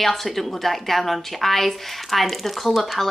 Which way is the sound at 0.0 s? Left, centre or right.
Centre.